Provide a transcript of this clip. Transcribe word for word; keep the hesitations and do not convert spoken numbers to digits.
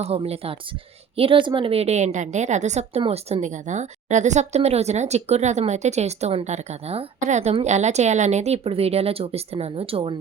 Homely thoughts. ఈరోజు మన video ఏంటంటే రథసప్తమి వస్తుంది కదా, రథసప్తమి రోజున చిక్కుడు రథం అయితే చేస్తూ ఉంటారు కదా, ఆ రథం ఎలా చేయాలనేది ఇప్పుడు వీడియోలో చూపిస్తున్నాను, చూడండి.